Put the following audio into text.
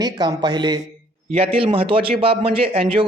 काम पाहिले. यातील महत्त्वाची बाब म्हणजे.